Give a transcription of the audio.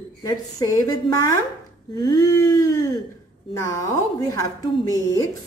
Let's say with ma'am. L. Now we have to make